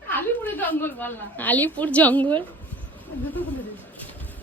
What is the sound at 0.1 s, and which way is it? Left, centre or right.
A woman's voice, centre.